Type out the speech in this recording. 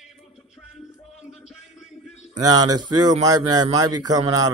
Now, this fuel might be coming out.